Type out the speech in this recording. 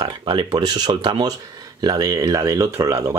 ¿Vale? Por eso soltamos la del otro lado.